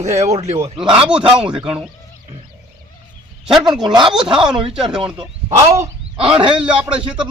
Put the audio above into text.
છે, એવોર્ડ લેવો છે. લાંબુ થવું છે ઘણું સરપંચ કો લાંબુ થવાનો વિચાર છે તો. આવો. આણ હે એટલે આપણે ખેતર.